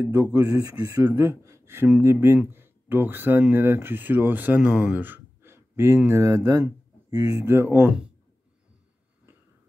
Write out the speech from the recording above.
900 küsürdü. Şimdi 1090 lira küsür olsa ne olur? 1000 liradan %10.